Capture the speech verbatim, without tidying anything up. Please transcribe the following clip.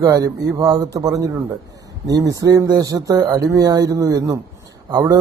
കാര്യം ഈ ഭാഗത്ത് പറഞ്ഞിട്ടുണ്ട്. നീ മിസ്രയീം ദേശത്ത് അടിമയായിരുന്നു എന്നും അവിടെ.